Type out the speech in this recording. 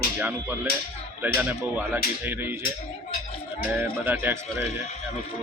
ધ્યાન ઉપર લે. પ્રજાને બહુ હાલાકી થઈ રહી છે અને બધા ટેક્સ ભરે છે, એનું થોડું.